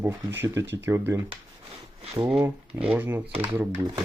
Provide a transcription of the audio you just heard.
Або включити тільки один, то можна це зробити.